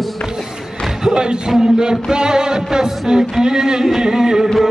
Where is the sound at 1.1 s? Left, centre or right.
Right.